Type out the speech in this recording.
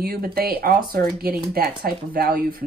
You, but they also are getting that type of value from